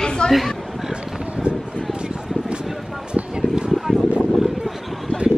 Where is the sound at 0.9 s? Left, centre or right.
Right.